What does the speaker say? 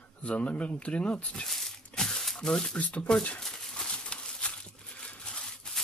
За номером 13. Давайте приступать.